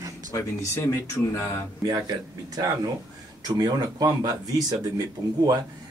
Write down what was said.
Kwa hivyo niseme tuna miaka 5 tumeona kwamba visa vimepungua.